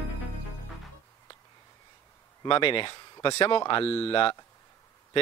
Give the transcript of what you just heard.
Va bene, passiamo alla